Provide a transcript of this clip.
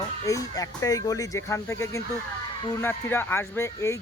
এই একটাই গলি যেখান থেকে কিন্তু পূর্ণার্থীরা আসবে। এই।